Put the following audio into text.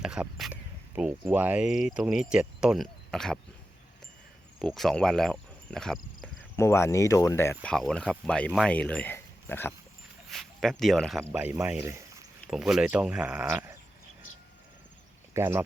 นะครับ ปลูกไว้ตรงนี้ 7 ต้นนะครับ ปลูก 2 วันแล้วนะครับ เมื่อวานนี้โดนแดดเผานะครับ ใบไหม้เลยนะครับ แป๊บเดียวนะครับ ใบไหม้เลย ผมก็เลยต้องหา การมา